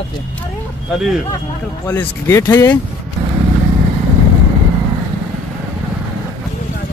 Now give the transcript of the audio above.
अरे college gate है ये।